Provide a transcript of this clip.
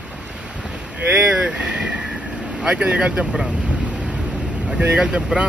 Hay que llegar temprano. Hay que llegar temprano.